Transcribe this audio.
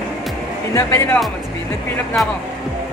Hindi, pwede na ako mag-speed. Nag-fill up na ako.